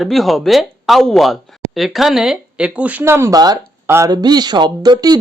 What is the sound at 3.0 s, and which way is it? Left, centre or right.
Speech, right.